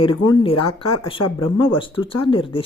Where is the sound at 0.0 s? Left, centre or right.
Centre.